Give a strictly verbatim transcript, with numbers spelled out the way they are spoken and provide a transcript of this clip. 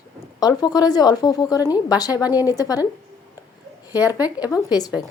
অল্প খরচে অল্প উপকরণই বাসায় বানিয়ে নিতে পারেন হেয়ার প্যাক এবং ফেস প্যাক।